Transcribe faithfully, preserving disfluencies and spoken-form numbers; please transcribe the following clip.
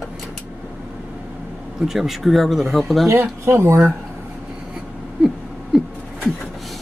Don't you have a screwdriver that'll help with that? Yeah, somewhere.